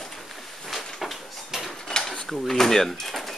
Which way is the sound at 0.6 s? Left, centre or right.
Centre.